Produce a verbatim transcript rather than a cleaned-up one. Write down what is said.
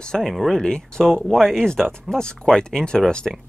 Same, really. So why is that? That's quite interesting.